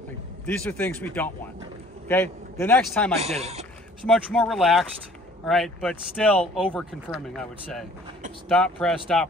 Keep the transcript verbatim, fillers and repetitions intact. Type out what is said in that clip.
Like, these are things we don't want, okay? The next time I did it, it's much more relaxed, all right, but still over-confirming, I would say. Stop, press, stop.